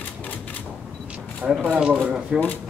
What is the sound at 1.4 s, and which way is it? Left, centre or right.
Speech, centre.